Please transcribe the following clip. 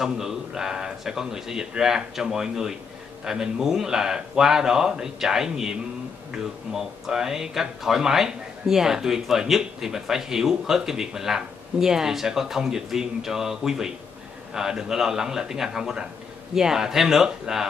Song ngữ là sẽ có người sẽ dịch ra cho mọi người. Tại mình muốn là qua đó để trải nghiệm được một cái cách thoải mái và tuyệt vời nhất thì mình phải hiểu hết cái việc mình làm. Thì sẽ có thông dịch viên cho quý vị. Đừng có lo lắng là tiếng Anh không có rành. Và thêm nữa là.